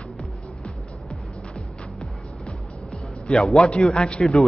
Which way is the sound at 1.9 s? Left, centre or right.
Centre.